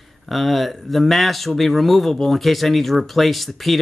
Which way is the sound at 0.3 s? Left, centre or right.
Centre.